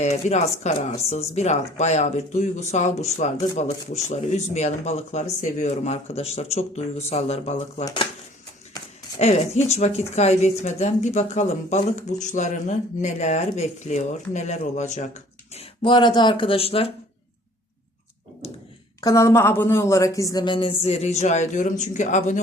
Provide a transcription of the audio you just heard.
Biraz kararsız, biraz bayağı bir duygusal burçlardır balık burçları. Üzmeyelim, balıkları seviyorum arkadaşlar. Çok duygusallar balıklar. Evet, hiç vakit kaybetmeden bir bakalım balık burçlarını neler bekliyor, neler olacak. Bu arada arkadaşlar, kanalıma abone olarak izlemenizi rica ediyorum. Çünkü abone